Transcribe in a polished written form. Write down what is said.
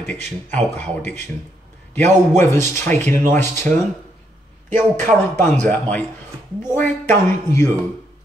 Addiction, alcohol addiction. The old weather's taking a nice turn. The old currant bun's out, mate. Why don't you